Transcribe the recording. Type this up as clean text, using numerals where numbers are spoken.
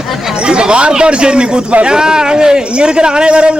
இந்த வாரத்தோட சரி நீ கூத்து பாக்க. அங்க இருக்கிற அனைவரும்.